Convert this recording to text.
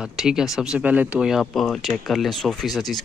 ठीक है, सबसे पहले तो ये आप चेक कर लें 100%।